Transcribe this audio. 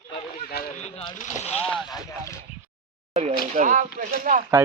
काय?